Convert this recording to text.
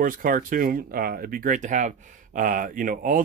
Wars cartoon. It'd be great to have, you know, all